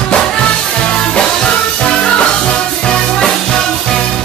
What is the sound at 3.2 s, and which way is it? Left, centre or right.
Music, centre.